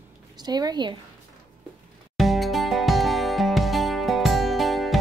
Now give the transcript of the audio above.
Stay right here.